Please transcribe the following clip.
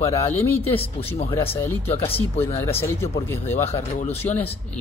Para lemites pusimos grasa de litio. Acá sí puede ir una grasa de litio porque es de bajas revoluciones.